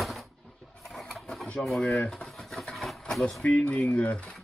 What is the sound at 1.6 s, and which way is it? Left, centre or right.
Speech, centre.